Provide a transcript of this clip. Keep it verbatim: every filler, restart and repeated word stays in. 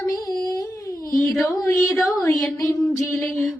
இதோ இதோ என் நெஞ்சிலே.